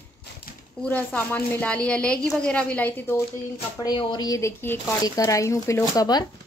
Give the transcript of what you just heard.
पूरा सामान मिला लिया, लेगी वगैरह भी लाई थी, 2-3 कपड़े। और ये देखिए लेकर आई हूँ पिलो कवर।